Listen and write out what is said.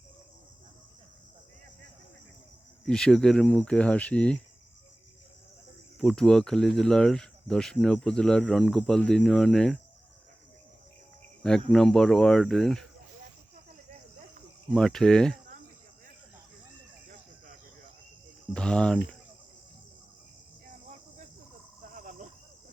কৃষকের মুখে হাসি। পটুয়াখালী জেলার দশমিনা উপজেলার রণগোপালদী ইউনিয়নের ১ নম্বর ওয়ার্ডের মাঠে ধান।